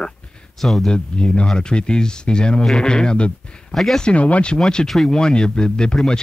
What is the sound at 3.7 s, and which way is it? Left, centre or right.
Speech, centre.